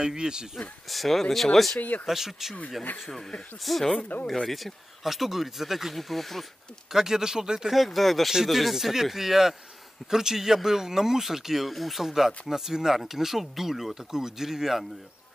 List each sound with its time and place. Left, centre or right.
0.0 s speech: centre
0.6 s speech: centre
1.8 s speech: left
2.0 s speech: centre
3.7 s speech: centre
5.9 s speech: centre
6.9 s speech: centre
7.7 s speech: centre